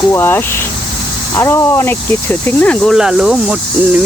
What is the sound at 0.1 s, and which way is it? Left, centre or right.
Speech, centre.